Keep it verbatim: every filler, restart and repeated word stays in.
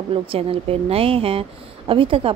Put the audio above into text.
आप लोग चैनल पे नए हैं, अभी तक आप।